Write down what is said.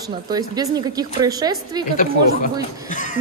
То есть без никаких происшествий, как может быть.